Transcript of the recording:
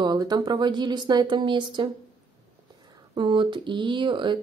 Ритуалы там проводились на этом месте. Вот, и